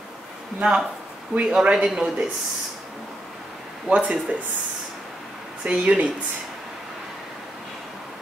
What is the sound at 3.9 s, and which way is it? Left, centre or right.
Speech, right.